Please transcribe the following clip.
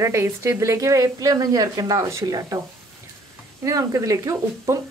Taste. ഇതിലേക്ക് വേപ്പിലൊന്നും ചേർക്കേണ്ട ആവശ്യമില്ല കേട്ടോ. ഇനി നമുക്കിതിലേക്ക് ഉപ്പും